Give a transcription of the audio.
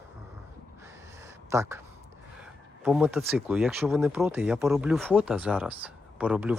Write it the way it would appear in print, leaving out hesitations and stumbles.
Так. По мотоциклу, якщо ви не проти, я пороблю фото зараз. Пороблю.